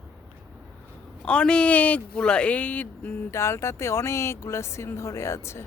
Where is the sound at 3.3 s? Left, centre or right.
Left.